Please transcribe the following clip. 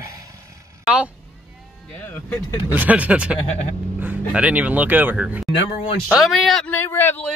Oh. Go. I didn't even look over here. Number one. Hook me up, New Revolution.